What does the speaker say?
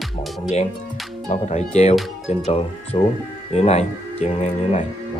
mọi không gian. Nó có thể treo trên tường xuống như thế này, treo ngang như thế này.